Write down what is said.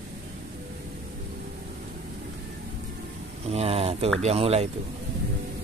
Nah, tuh dia mulai itu.